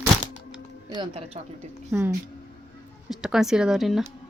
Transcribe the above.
ಇದು ಒಂಥರ ಚಾಕ್ಲೇಟ್ ಇದೆ. ಹ್ಞೂ, ಎಷ್ಟಕ್ಕೊಂದು ಸೀರೆ ಅದಾವ್ರಿ ಇನ್ನು.